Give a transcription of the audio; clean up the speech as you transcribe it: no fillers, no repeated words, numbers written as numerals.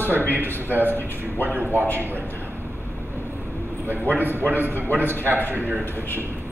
I'd be interested to ask each of you what you're watching right now. Like, what is capturing your attention?